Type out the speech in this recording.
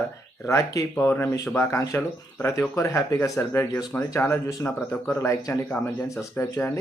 రాఖీ పౌర్ణమి శుభాకాంక్షలు. ప్రతి ఒక్కరు హ్యాపీగా సెలబ్రేట్ చేసుకోండి. ఛానల్ చూసిన ప్రతి ఒక్కరు లైక్ చేయండి, కామెంట్ చేయండి, సబ్స్క్రైబ్ చేయండి.